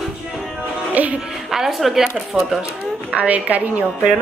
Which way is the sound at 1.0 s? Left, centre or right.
Right.